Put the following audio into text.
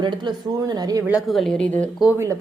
ஒரு இடத்துல சூழ்ந்து நிறைய விளக்குகள் எரியுது. கோவிலில்.